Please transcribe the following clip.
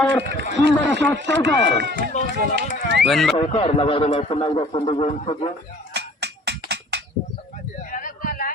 सुंदर असा चौकार. वन. चौकार लगावलेला आहे. पुन्हा एकदा चेंडू घेऊन सज्ज.